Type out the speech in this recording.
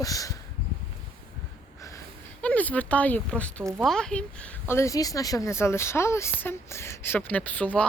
Я не звертаю просто уваги, але, звісно, щоб не залишалося, щоб не псувало.